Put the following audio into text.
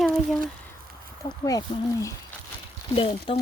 ย ต้องแหวกมาหน่อย เดินต้อง